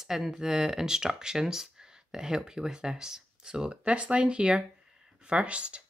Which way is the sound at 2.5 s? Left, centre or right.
Centre.